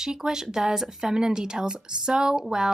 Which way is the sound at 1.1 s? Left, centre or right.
Right.